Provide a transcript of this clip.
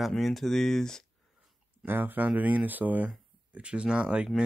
Got me into these. Now I found a Venusaur, which is not like